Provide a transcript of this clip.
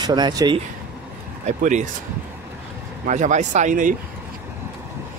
Lanchonete aí. Aí por isso. Mas já vai saindo aí.